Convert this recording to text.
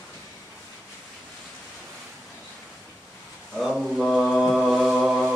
الله.